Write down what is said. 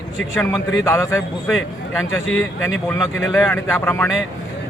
शिक्षण मंत्री दादासाहेब भुसे यांच्याशी त्यांनी बोलणं केलेलं आहे आणि त्याप्रमाणे.